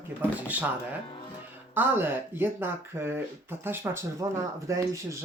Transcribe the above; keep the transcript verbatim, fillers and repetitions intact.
Takie bardziej szare, ale jednak e, ta taśma czerwona wydaje mi się, że